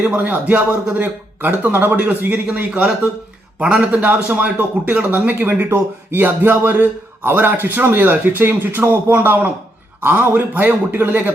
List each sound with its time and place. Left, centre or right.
0.0 s a man's voice: right
3.6 s a man's voice: centre